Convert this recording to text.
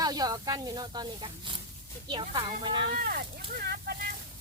าหยอกกันอยู่เนาะตอนนี้กะ สิเกี่ยวข่าวมานำ ยังมาหาปะนาง